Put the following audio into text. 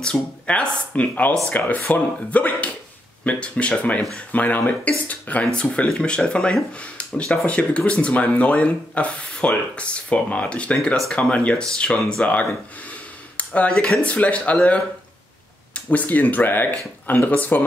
Zur ersten Ausgabe von The Week mit Michelle von Mayhem. Mein Name ist rein zufällig Michelle von Mayhem und ich darf euch hier begrüßen zu meinem neuen Erfolgsformat. Ich denke, das kann man jetzt schon sagen. Ihr kennt es vielleicht alle, Whiskey in Drag, anderes Format.